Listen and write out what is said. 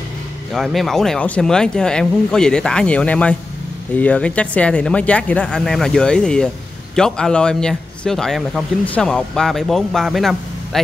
Rồi mấy mẫu này mẫu xe mới chứ em không có gì để tả nhiều anh em ơi. Thì cái chắc xe thì nó mới chát vậy đó, anh em nào vừa ý thì chốt alo em nha. Số điện thoại em là 0961 374 375. Đây.